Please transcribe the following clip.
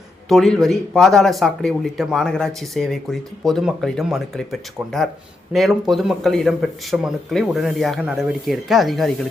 தொழில் வரி, பாதாள சாக்கடை உள்ளிட்ட மாநகராட்சி சேவை குறித்து பொதுமக்களிடம் மனுக்களை பெற்றுக் கொண்டார். மேலும் பொதுமக்கள் இடம் பெற்ற மனுக்களை உடனடியாக நடவடிக்கை எடுக்க அதிகாரிகளுக்கு.